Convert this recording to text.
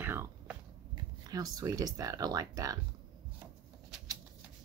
Out. How sweet is that? I like that.